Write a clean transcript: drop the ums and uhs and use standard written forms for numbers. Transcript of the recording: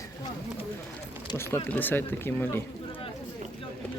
По 150 такі малі.